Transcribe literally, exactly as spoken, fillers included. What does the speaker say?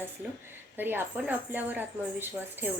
असलो तरी आपण आपल्यावर आत्मविश्वास ठेवला.